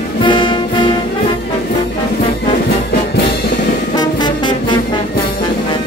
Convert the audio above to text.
(no speech)